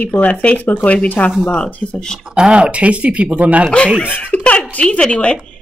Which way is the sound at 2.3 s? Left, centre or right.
Centre.